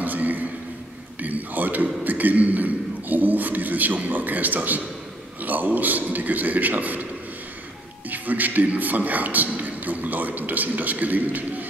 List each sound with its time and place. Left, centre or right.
0.0 s a sound: right
1.2 s a man's voice: right
8.1 s a man's voice: right